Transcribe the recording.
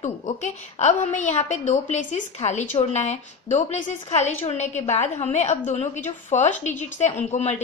2। Okay, अब हमें यहाँ पे दो प्लेसेस खाली छोड़ना है। दो प्लेसेस खाली छोड़ने के बाद हमें अब दोनों की जो फर्स्ट डिजिट्स है उनको।